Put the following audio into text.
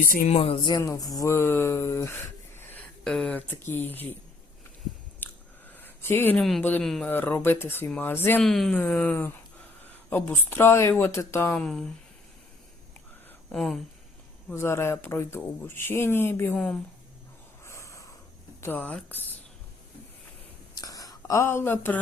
Свій магазин в такій грі. В цій грі ми будемо робити свій магазин, обустраювати там. Он. Зараз я пройду обучение бігом. Так. Але